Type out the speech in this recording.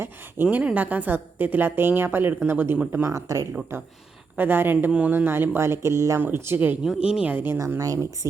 ഇങ്ങനെ ഉണ്ടാക്കാൻ സത്യത്തിൽ ആ തേങ്ങാപ്പാൽ എടുക്കുന്ന ബുദ്ധിമുട്ട് മാത്രമേ ഉള്ളൂ കേട്ടോ. അപ്പോൾ ഇതാ 2, 3, 4 പാലൊക്കെ എല്ലാം ഒഴിച്ച് കഴിഞ്ഞു. ഇനി അതിനെ നന്നായി മിക്സ്.